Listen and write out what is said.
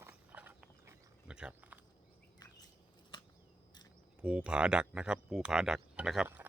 นะครับ ภูผาดักนะครับภูผาดักนะครับ